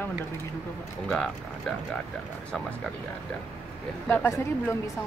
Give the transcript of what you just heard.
Mendampingi juga, Pak? Oh, enggak ada, sama sekali enggak ada. Ya, Bapak sendiri belum bisa.